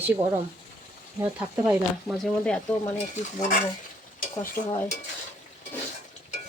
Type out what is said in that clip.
বেশি গরম, থাকতে পারি না মাঝে মধ্যে, এত মানে কী বলবো, কষ্ট হয়।